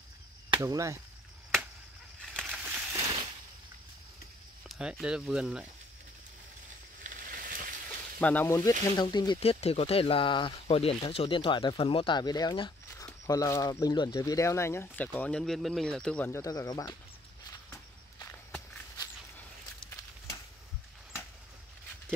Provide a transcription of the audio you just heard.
Giống này. Đấy, đây là vườn này. Bạn nào muốn biết thêm thông tin chi tiết thì có thể là gọi điện theo số điện thoại tại phần mô tả video nhé, hoặc là bình luận dưới video này nhé, sẽ có nhân viên bên mình là tư vấn cho tất cả các bạn.